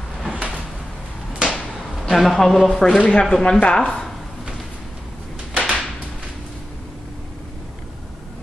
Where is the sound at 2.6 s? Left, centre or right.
Centre.